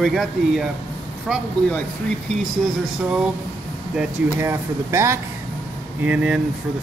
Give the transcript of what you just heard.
We got the probably like 3 pieces or so that you have for the back, and then for the